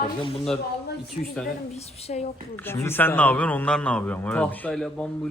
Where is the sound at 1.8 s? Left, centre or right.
Left.